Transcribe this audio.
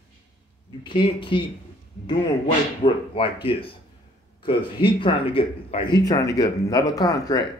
You can't keep doing Westbrook like this, cause he trying to get another contract.